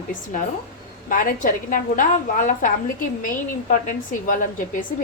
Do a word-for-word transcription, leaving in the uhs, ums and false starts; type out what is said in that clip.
కనిపిస్తున్నారు. మ్యారేజ్ జరిగినా కూడా వాళ్ళ ఫ్యామిలీకి మెయిన్ ఇంపార్టెన్స్ ఇవ్వాలని చెప్పేసి.